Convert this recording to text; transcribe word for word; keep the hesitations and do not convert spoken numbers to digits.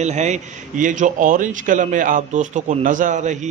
है। ये जो ऑरेंज कलर में आप दोस्तों को नज़र आ रही।